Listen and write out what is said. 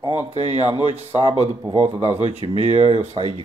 Ontem à noite, sábado, por volta das 8:30, eu saí de